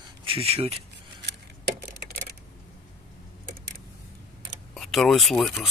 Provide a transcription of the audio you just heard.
Чуть-чуть. Второй слой просто.